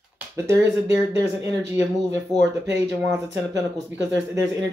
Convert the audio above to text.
But there's an energy of moving forward. The Page of Wands, the Ten of Pentacles, because there's energy.